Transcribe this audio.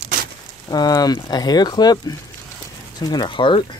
A hair clip. Some kind of heart.